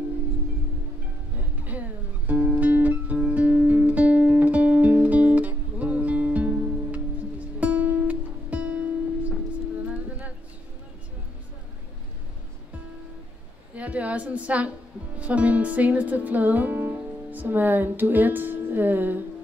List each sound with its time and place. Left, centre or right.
1.6 s music: right
13.7 s a sound: right
15.1 s music: right